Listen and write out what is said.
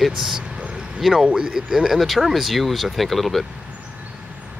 It's, you know, and the term is used, I think, a little bit.